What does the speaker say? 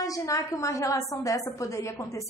Imaginar que uma relação dessa poderia acontecer.